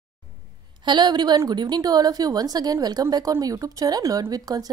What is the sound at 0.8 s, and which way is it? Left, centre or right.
A woman's voice, right.